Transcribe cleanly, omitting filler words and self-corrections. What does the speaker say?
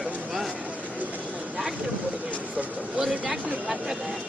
Doctor போடுங்க. ஒரு doctor பத்தல.